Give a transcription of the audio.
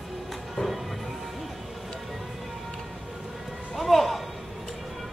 ¡Vamos!